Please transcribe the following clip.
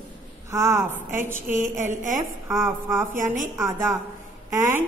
Half, HALF, half, half यानी आधा। And.